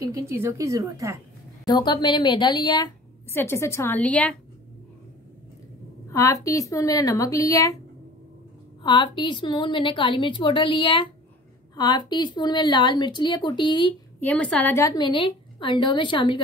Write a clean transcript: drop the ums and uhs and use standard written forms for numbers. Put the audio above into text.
किन किन चीज़ों की ज़रूरत है। 2 कप मैंने मैदा लिया है, इसे अच्छे से छान लिया है। हाफ टी स्पून मैंने नमक लिया है, हाफ टी स्पून मैंने काली मिर्च पाउडर लिया है, हाफ टी स्पून मैंने लाल मिर्च लिया कुटी हुई। ये मसाला जात मैंने अंडों में शामिल।